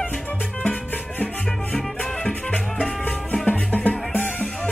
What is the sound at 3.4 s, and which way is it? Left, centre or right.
Music, left.